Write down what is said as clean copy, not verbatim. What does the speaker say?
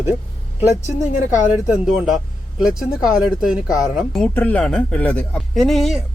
ക്ലച്ചിൽ നിന്ന് ഇങ്ങനെ കാലെടുത്ത് എന്തുകൊണ്ടാണ്? ക്ലച്ചിൽ നിന്ന് കാലെടുത്തതിന് കാരണം ന്യൂട്രലിലാണ് ഉള്ളത്. ഇനി